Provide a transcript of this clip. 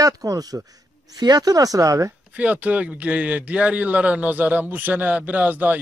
Fiyat konusu. Fiyatı nasıl abi? Fiyatı diğer yıllara nazaran bu sene biraz daha